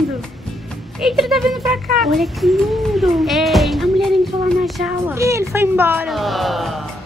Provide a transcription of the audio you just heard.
Eita, ele tá vindo pra cá. Olha que lindo. Ei, a mulher entrou lá na jaula. E ele foi embora.